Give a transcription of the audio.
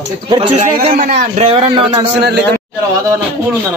ఇక్కడ చూసినట్లయితే మన డ్రైవర్ అన్న ఉన్నాడు. వాతావరణం కూల్ ఉందన్న.